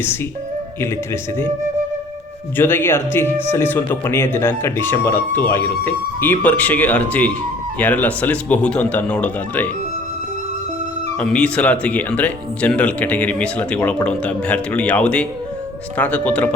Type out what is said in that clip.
ಇಲ್ಲಿ ತಿಳಿಸಿದೆ. ಜೊತೆಗೆ ಅರ್ಜಿ ಸಲ್ಲಿಸುವಂಥ ಕೊನೆಯ ದಿನಾಂಕ ಡಿಸೆಂಬರ್ 10 ಆಗಿರುತ್ತೆ. ಈ ಪರೀಕ್ಷೆಗೆ ಅರ್ಜಿ ಯಾರೆಲ್ಲ ಸಲ್ಲಿಸಬಹುದು ಅಂತ ನೋಡೋದಾದರೆ, ಮೀಸಲಾತಿಗೆ, ಅಂದರೆ ಜನರಲ್ ಕ್ಯಾಟಗರಿ ಮೀಸಲಾತಿಗೆ ಒಳಪಡುವಂಥ ಅಭ್ಯರ್ಥಿಗಳು ಯಾವುದೇ ಸ್ನಾತಕೋತ್ತರ.